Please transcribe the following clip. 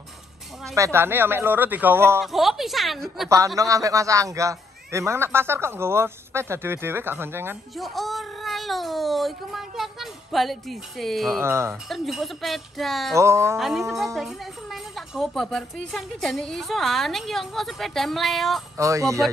Sepedane ya mek loro digawa. Gawa pisan. Bandung ambek Mas Angga. Emang nak pasar kok nggawa sepeda dhewe-dhewe gak goncengan? Ya ora lho, iku mangke aku kan balik dhisik. Terus njupuk sepeda. Oh. Ane sepeda iki nek semene tak gawa babar pisan ki jane iso. Ha ning ya engko sepeda mleok. Oh iya.